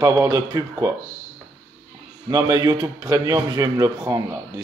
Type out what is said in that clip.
Pas avoir de pub, quoi. Non, mais YouTube Premium, je vais me le prendre, là.